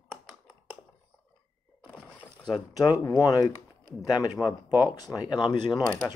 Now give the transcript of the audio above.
Because I don't want to damage my box, and I'm using a knife. That's